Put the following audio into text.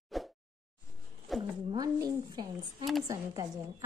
Good morning friends, I am Sonika Jain.